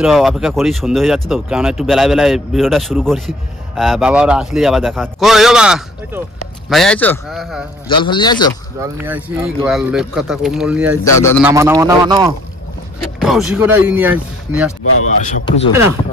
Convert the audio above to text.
অপেক্ষা করি, সন্ধ্যে হয়ে যাচ্ছে তো, কেননা একটু বেলায় বেলায় ভিডিওটা শুরু করি। বাবা ওরা আসলেই আবার দেখা। কই ও বা ভাই আইছো? জল ফল নিয়ে আইছো? জল নিয়ে আইছি, লেপ কাতা কম্বল নিয়ে আইছি। দাও দাও, নামা নামা নামা নামা। করে নিয়ে আইছি, নিয়ে আস। বাবা সবকিছু।